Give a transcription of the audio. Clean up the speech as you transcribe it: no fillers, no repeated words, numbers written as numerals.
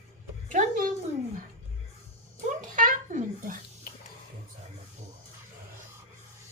จนยังมึงว่ะ จนทำมันตัว เป็นสามมาปู